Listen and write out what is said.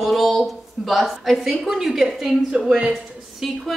Total bust. I think when you get things with sequins,